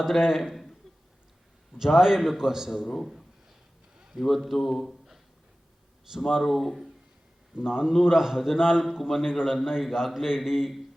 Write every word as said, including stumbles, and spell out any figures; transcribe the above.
ಆದರೆ ಜಾಯ್ ಲುಕಾಸ್ ಅವರು ಇವತ್ತು ಸುಮಾರು ನಾನ್ನೂರ ಹದಿನಾಲ್ಕು ಮನೆಗಳನ್ನು ಈಗಾಗಲೇ ಇಡೀ.